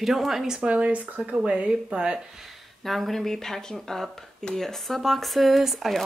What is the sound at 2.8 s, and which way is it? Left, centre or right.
Speech, centre.